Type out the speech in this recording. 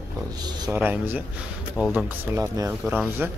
Hozir so'raymiz. Oldin qismlarini ham ko'ramiz.